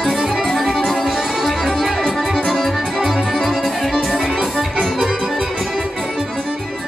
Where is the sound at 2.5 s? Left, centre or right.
Centre.